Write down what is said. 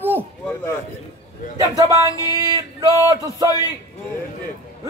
Jant baa ngi dootu sowi.